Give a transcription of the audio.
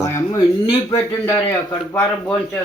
మా అమ్మ ఇన్ని పెట్టిండారే, కడుపార భోంచే.